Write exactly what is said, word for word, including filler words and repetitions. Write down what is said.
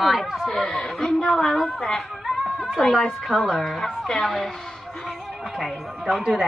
Life too. I know, I love that. That's a nice color. Pastelish. Okay, look, don't do that.